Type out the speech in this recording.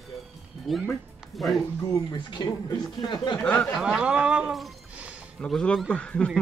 Gummi? Gummiski. Älä, älä, älä, älä, älä. No kun sulla on.